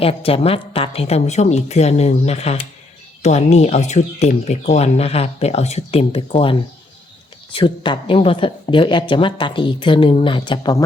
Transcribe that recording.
แอดจะมาตัดให้ท่านผู้ชมอีกเทื่อหนึ่งนะคะ ตอนนี้เอาชุดเต็มไปก่อนนะคะ ไปเอาชุดเต็มไปก่อน ชุดตัดยังบ่ทันเดี๋ยวแอดจะมาตัดให้อีกเทื่อหนึ่งน่าจะประมาณ